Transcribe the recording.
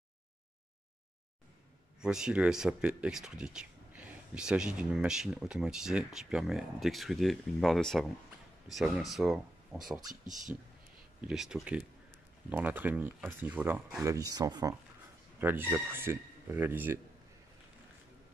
Voici le SAP Extrudic. Il s'agit d'une machine automatisée qui permet d'extruder une barre de savon. Le savon sort en sortie ici. Il est stocké dans la trémie à ce niveau-là. La vis sans fin réalise la poussée réalisée.